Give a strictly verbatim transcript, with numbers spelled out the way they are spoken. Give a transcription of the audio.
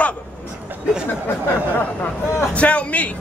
Brother, tell me.